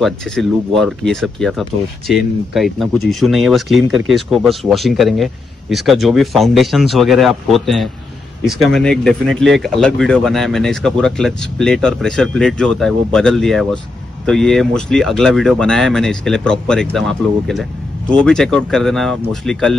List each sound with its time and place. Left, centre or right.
0.0 s speech: centre